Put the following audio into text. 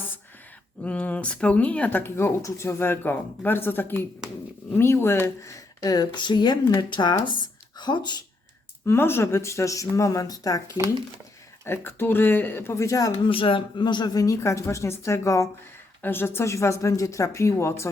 Spełnienia takiego uczuciowego. Bardzo taki miły, przyjemny czas, choć może być też moment taki, który powiedziałabym, że może wynikać właśnie z tego, że coś Was będzie trapiło, coś.